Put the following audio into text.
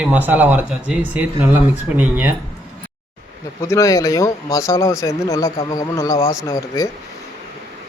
மசாலா அரைச்சாச்சு. சேர்த்து நல்லா மிக்ஸ் பண்ணிங்க. இந்த புதினா இலையும் மசாலாவும் சேர்ந்து நல்லா கம கமன்னு நல்லா வாசனை வருது.